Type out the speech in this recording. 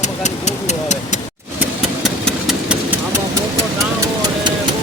આમાં ખાલી ગોગળો આવે. આમાં મોટો દાણો અને.